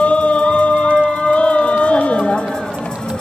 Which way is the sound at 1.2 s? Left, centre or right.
Left.